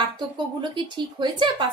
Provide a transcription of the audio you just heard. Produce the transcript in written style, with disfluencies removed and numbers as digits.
পার্থক্যগুলো কি ঠিক হয়েছে?